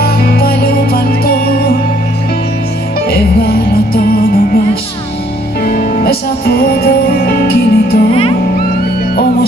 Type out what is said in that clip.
Παλιό παλτό έβγαλα το όνομά σου μέσα από το κινητό. Όμως.